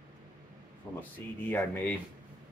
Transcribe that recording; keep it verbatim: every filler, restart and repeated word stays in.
From a C D I made.